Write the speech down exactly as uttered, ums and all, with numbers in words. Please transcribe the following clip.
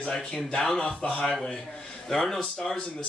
As I came down off the highway. There are no stars in the